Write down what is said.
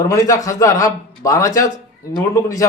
परभणीचा खासदार हा बाणाच्याच निवडणूक निशाण.